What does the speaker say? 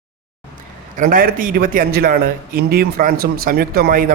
2025-ലാണ് ഇന്ത്യയും ഫ്രാൻസും സംയുക്തമായി.